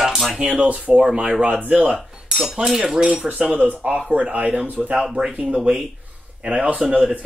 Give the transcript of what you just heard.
Got my handles for my Rodzilla. So plenty of room for some of those awkward items without breaking the weight. And I also know that it's